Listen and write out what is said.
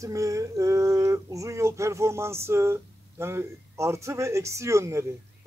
Uzun yol performansı, yani artı ve eksi yönleri.